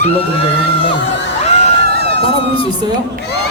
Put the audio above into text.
불러드리려고 하는데 따라 부를 수 있어요?